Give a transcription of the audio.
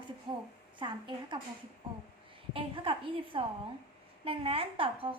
66 3x เท่ากับ 66 x เท่ากับ 22 ดังนั้นตอบคอ.